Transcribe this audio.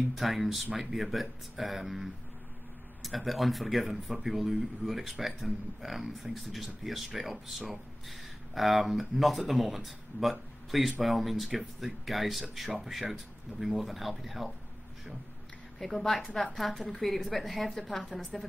Times might be a bit unforgiving for people who are expecting things to just appear straight up. So not at the moment, but please by all means give the guys at the shop a shout. They'll be more than happy to help. Sure. Okay, going back to that pattern query, it was about the Hevda pattern. It's difficult.